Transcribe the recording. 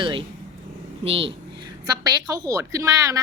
เลย นี่ สเปคเขาโหดขึ้นมากนะ